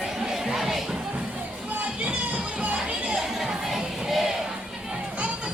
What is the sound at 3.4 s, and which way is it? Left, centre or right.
Music, centre.